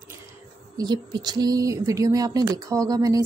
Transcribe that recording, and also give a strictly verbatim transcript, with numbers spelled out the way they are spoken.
ये पिछली वीडियो में आपने देखा होगा मैंने।